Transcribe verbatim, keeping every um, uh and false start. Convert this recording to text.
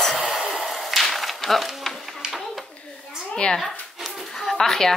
Oh. Ja. Ach ja.